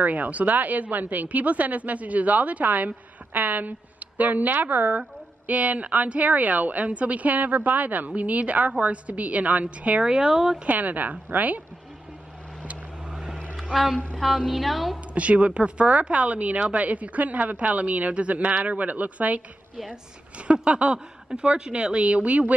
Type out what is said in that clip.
So that is one thing. People send us messages all the time, and they're never in Ontario, and so we can't ever buy them. We need our horse to be in Ontario, Canada, right? Palomino. She would prefer a Palomino, but if you couldn't have a Palomino, does it matter what it looks like? Yes. Well, unfortunately, we